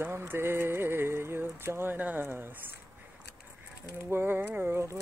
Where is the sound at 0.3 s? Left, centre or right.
Right.